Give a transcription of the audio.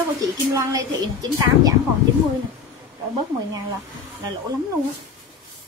Của chị Kim Loan Lê Thị này, 98 giảm còn 90 nè. Rồi bớt 10.000 là lỗ lắm luôn á.